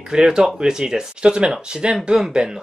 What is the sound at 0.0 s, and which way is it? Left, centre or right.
Speech, centre.